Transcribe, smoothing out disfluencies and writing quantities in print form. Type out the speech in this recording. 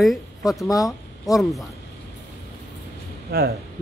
Faṭma Uremḍan.